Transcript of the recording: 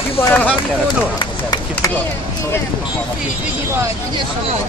Hiba elhárítódott? Igen, ügyi vagy, ügyes vagy.